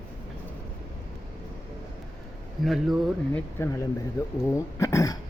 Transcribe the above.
நல்லோர் நினைத்த நலம் பெறுக. ஓம்.